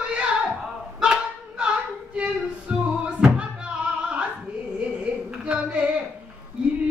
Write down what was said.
만만진수 살아생전에.